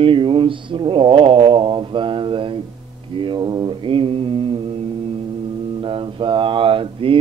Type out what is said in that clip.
لليسرى فذكر إن نفعت.